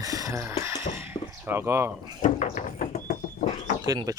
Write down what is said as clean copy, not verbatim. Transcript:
เราก็ ขึ้นไป